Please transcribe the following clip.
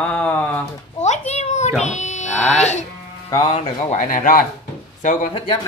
Ủa chị mua chuẩn. Đấy. Con đừng có quậy nè. Rồi, Su con thích giáp.